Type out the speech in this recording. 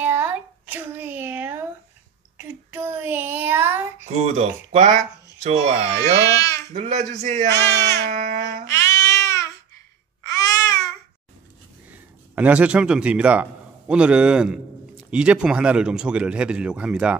좋아요, 좋아요. 구독과 좋아요 눌러주세요. 안녕하세요, 철물점TV입니다. 오늘은 이 제품 하나를 좀 소개를 해드리려고 합니다.